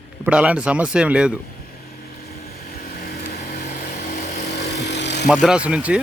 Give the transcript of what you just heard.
ఇప్పుడు అలాంటి సమస్య ఏం లేదు. మద్రాసు నుంచి.